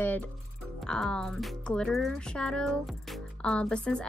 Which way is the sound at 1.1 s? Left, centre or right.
Left.